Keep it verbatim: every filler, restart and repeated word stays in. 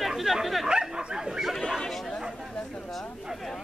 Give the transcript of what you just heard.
Là, ça va.